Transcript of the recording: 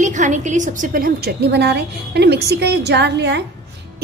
खाने के लिए सबसे पहले हम चटनी बना रहे हैं। मैंने मिक्सी का ये जार लिया है।